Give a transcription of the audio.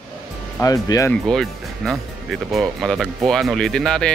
Albian Gold, no? Dito po matatagpuan, ulitin natin.